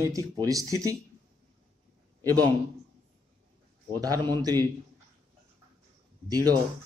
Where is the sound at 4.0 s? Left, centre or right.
Centre.